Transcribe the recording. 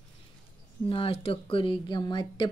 नाश्ता करेगी। हमारे।